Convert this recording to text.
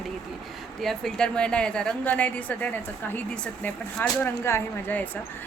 घेतली. तर या फिल्टरमुळे ना याचा रंग नाही दिसत आहे, याचा काही दिसत नाही. पण हा जो रंग आहे माझ्या याचा.